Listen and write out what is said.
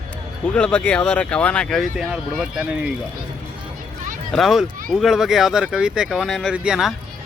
ಹೂಗಳ ಬಗ್ಗೆ ಯಾವ್ದಾರ ಕವನ, ಕವಿತೆ ಏನಾದ್ರು ಬಿಡ್ಬೇಕು ತಾನೆ ನೀವೀಗ? ರಾಹುಲ್, ಹೂಗಳ ಬಗ್ಗೆ ಯಾವ್ದಾರು ಕವಿತೆ, ಕವನ ಏನಾರು ಇದೆಯಾ?